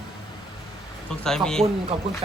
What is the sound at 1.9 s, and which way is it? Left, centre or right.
Speech, right.